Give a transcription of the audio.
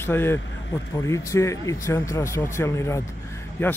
Od policije i Centra socijalni rad. Ja